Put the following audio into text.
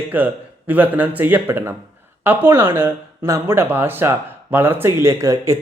വിവർത്തനം ചെയ്യപ്പെടണം. അപ്പോഴാണ് നമ്മുടെ ഭാഷ വളർച്ചയിലേക്ക്.